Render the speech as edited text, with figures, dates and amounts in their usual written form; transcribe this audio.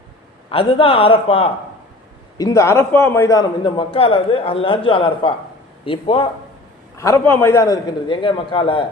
அதுதான் அரஃபா. இந்த அரஃபா மைதானம் இந்த மக்கால அது அல் ஹஜ் அல் அரஃபா. இப்போ அரஃபா மைதானம் இருக்கின்றது எங்க? மக்கால.